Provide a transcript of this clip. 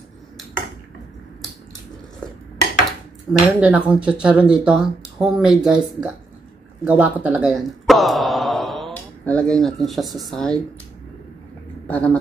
Meron din akong chicharon dito. Homemade guys. Gawa ko talaga yan. Lalagay natin siya sa side para.